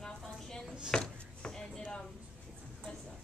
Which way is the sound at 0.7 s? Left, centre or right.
Centre.